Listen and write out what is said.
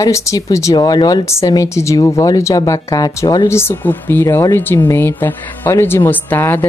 Vários tipos de óleo, óleo de semente de uva, óleo de abacate, óleo de sucupira, óleo de menta, óleo de mostarda.